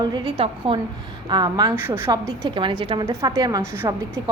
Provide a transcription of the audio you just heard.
Already তখন মাংস সব দিক থেকে, মানে যেটা আমাদের ফাতিয়ার মাংস সব দিক থেকে।